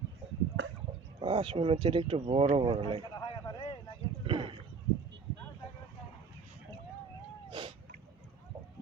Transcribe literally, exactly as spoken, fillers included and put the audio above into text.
পাশ মনে হচ্ছে এটা একটু বড় বড় লাগে।